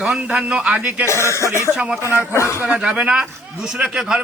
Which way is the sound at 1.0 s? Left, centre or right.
Left.